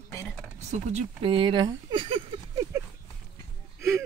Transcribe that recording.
Pera. Suco de pera.